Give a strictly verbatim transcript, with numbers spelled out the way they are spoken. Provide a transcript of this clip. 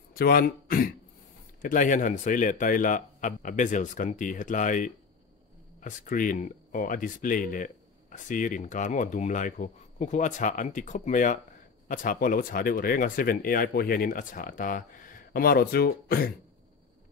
Chuan hetlai hian han soi le taila a bezels kan ti hetlai a screen o a display le a sir in kar mo dum lai khu khu khu a cha an ti khop mai a a cha pawh lo cha deuh reng a seven A I pawh hianin a cha ta. Amarawh chu.